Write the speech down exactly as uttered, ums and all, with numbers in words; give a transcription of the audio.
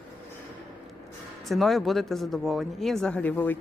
Ціною будете задоволені. І взагалі великі.